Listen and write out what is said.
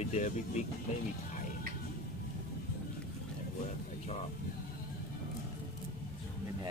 เจอ big big ไม่มีไข่ work ชอบ ไม่แพ้